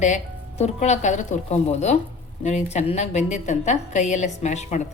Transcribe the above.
ತುರ್ಕೊಳಕ್ಕಾದ್ರೂ ತುರ್ಕೊಬೋದು. ನೋಡಿ, ಚೆನ್ನಾಗಿ ಬೆಂದಿತ್ತಂತ ಕೈಯಲ್ಲೇ ಸ್ಮ್ಯಾಶ್ ಮಾಡ್ತಾ.